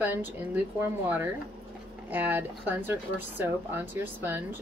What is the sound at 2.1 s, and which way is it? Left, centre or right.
Speech, centre.